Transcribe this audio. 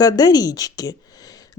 До річки.